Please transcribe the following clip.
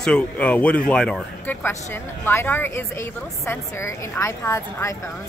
So what is LiDAR? Good question. LiDAR is a little sensor in iPads and iPhones.